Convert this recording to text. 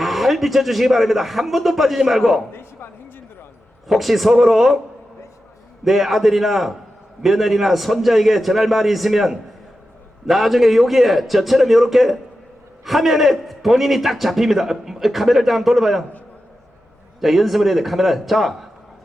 비춰주시기 바랍니다. 한 번도 빠지지 말고. 혹시 속으로 내 아들이나 며느리나 손자에게 전할 말이 있으면 나중에 여기에 저처럼 이렇게 화면에 본인이 딱 잡힙니다. 카메라를 딱 한번 돌려봐요. 자, 연습을 해야 돼. 카메라. 자.